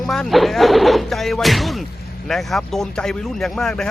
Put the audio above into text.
มันนะฮะโดนใจวัยรุ่นนะครับโดนใจวัยรุ่นอย่างมากนะฮะ